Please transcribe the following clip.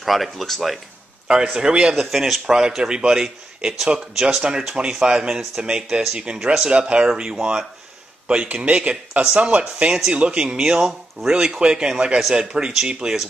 Product looks like. Alright, so here we have the finished product, everybody. It took just under 25 minutes to make this. You can dress it up however you want, but you can make it a somewhat fancy looking meal really quick and, like I said, pretty cheaply as